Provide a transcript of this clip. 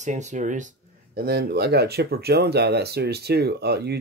Same series. And then I got Chipper Jones out of that series too.